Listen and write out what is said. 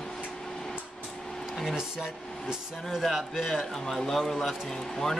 I'm going to set the center of that bit on my lower left-hand corner.